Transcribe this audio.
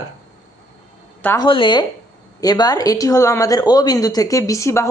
তাহলে এবার এটি হলো আমাদের ও বিন্দু থেকে বিসি বাহু।